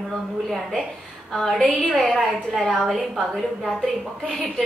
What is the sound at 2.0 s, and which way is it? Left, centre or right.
A woman's voice, centre.